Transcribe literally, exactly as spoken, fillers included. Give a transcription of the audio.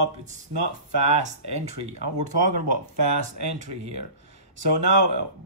It's not fast entry. We're talking about fast entry here. So now.